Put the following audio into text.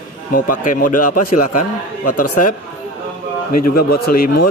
Mau pakai mode apa silakan. Water save. Ini juga buat selimut.